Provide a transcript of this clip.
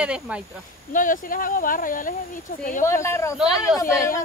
Maestra. No, yo sí les hago barra, ya les he dicho que yo por la Rosana, no, yo sé.